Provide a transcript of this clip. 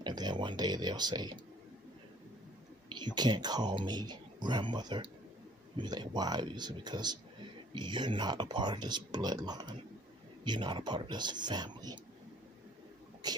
And then one day they'll say, you can't call me grandmother. You're like, why? You say, because you're not a part of this bloodline. You're not a part of this family.